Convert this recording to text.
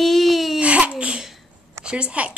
Heck. Sure as heck.